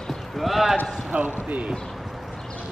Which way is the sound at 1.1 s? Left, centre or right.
Right.